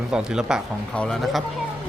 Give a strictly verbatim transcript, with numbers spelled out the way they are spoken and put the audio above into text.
สอนศิลปะของเขาแล้วนะครับ